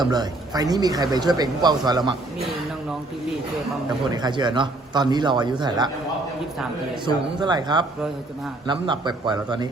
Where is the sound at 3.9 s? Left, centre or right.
Centre.